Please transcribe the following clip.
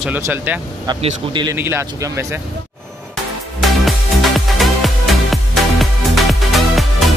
चलो चलते हैं, अपनी स्कूटी लेने के लिए आ चुके हैं हम वैसे।